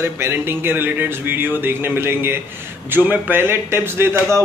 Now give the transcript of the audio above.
Parenting के related video देखने मिलेंगे। जो मैं पहले टिप्स देता था।